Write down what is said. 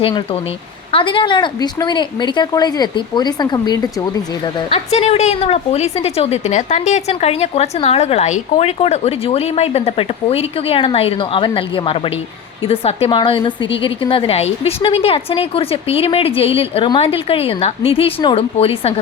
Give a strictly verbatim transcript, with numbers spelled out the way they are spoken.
സംശയങ്ങൾ തോന്നി. അതിനാലാണ് വിഷ്ണുവിനെ മെഡിക്കൽ കോളേജിലെത്തി പോലീസ് സംഘം വീണ്ടും ചോദ്യം ചെയ്തത്. അച്ഛനെവിടെ എന്നുള്ള പോലീസിന്റെ ചോദ്യത്തിന് തന്റെ അച്ഛൻ കഴിഞ്ഞ കുറച്ചു നാളുകളായി കോഴിക്കോട് ഒരു ജോലിയുമായി ബന്ധപ്പെട്ട് പോയിരിക്കുകയാണെന്നായിരുന്നു അവൻ നൽകിയ മറുപടി. ഇത് സത്യമാണോ എന്ന് സ്ഥിരീകരിക്കുന്നതിനായി വിഷ്ണുവിന്റെ അച്ഛനെക്കുറിച്ച് പീരുമേട് ജയിലിൽ റിമാൻഡിൽ കഴിയുന്ന നിധീഷിനോടും പോലീസ് സംഘം.